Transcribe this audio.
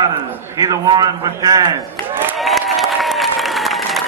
Heather Warren with Jazz.